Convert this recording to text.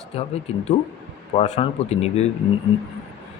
আসতে হবে, কিন্তু পড়াশোনার প্রতি।